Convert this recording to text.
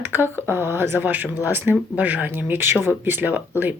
За вашим власним бажанням. Якщо ви після